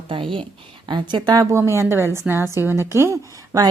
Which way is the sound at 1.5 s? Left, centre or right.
Right.